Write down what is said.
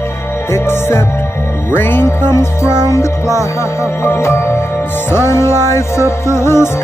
Except rain comes from the clouds, the sun lights up the sky.